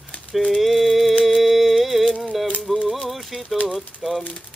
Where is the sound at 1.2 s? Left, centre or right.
Centre.